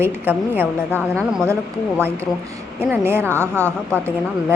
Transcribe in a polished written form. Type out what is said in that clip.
Wait கம்மி அவ்வளோதான். அதனால் முதல்ல பூவை வாங்கிக்கிருவோம். ஏன்னா நேரம் ஆக ஆக பார்த்திங்கன்னா.